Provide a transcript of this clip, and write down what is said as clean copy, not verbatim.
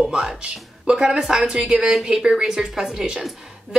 much. What kind of assignments are you given? Paper, research, presentations.